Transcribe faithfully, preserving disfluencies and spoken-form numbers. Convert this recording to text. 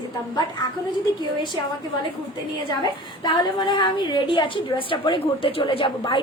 যেতাম, বাট এখনো যদি কেউ এসে আমাকে বলে ঘুরতে নিয়ে যাবে, তাহলে মনে হয় আমি রেডি আছি, ড্রেসটা পরে ঘুরতে চলে যাবো। বাইরে।